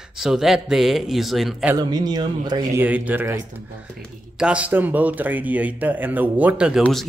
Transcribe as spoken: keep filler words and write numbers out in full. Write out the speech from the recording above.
So that there is an aluminium radiator, right? Custom built radiator. Custom built radiator, and the water goes